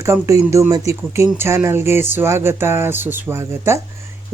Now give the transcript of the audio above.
Welcome to Indumati cooking ಚಾನಲ್ಗೆ ಸ್ವಾಗತ ಸುಸ್ವಾಗತ.